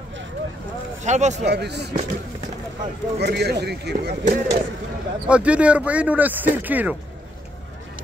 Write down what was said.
شحال بصله؟ وري 20 كيلو. اديني 40 ولا 60 كيلو.